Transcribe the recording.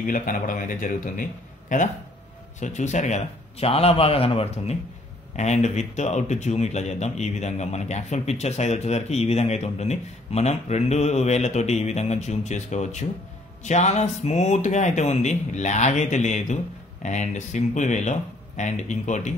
టీవీలో కనపడడం అయితే జరుగుతుంది కదా. సో చూశారు కదా, చాలా బాగా కనబడుతుంది. And with out Zoom ఇట్లా చేద్దాం. ఈ విధంగా మనకి actual picture size వచ్చేసరికి ఈ విధంగా అయితే ఉంటుంది. మనం రెండు వేలతోటి ఈ విధంగా జూమ్ చేసుకోవచ్చు. చాలా స్మూత్గా అయితే ఉంది, ల్యాగ్ అయితే లేదు. అండ్ సింపుల్ వేలో. అండ్ ఇంకోటి.